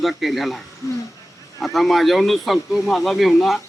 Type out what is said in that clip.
केलेला आहे. आता माझ्यावरूनच सांगतो, माझा मेहुणा.